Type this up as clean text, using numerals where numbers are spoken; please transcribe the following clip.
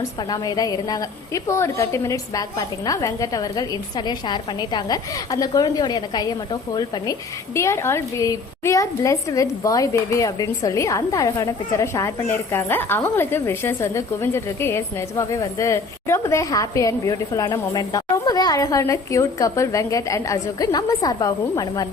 பண்ணாமே தான் இருந்தாங்க. இப்போ ஒரு 30 மினிட்ஸ் பேக் பார்த்தீங்கன்னா வெங்கட் அவர்கள் இன்ஸ்டாலே ஷேர் பண்ணிட்டாங்க. அந்த குழந்தையோடைய அந்த கையை மட்டும் ஹோல்ட் பண்ணி "Dear all, we are blessed with boy baby" அப்படின்னு சொல்லி அந்த அழகான பிக்சரை ஷேர் பண்ணியிருக்காங்க. அவங்களுக்கு விஷஸ் வந்து குவிஞ்சிட்டு இருக்கு. எஸ், நிஜமாவே வந்து ரொம்பவே ஹாப்பி அண்ட் பியூட்டிஃபுல்லான மொமெண்ட் தான். ரொம்பவே அழகான cute couple Venkat and அஜுக்கு நம்ம சார்பாகவும் மனமார்ந்த.